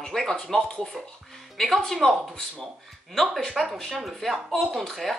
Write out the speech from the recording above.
Jouet quand il mord trop fort. Mais quand il mord doucement, n'empêche pas ton chien de le faire, au contraire.